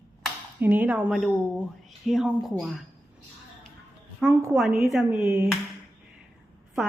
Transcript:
ทีนี้เรามาดูที่ห้องครัว ห้องครัวนี้จะมี ไฟ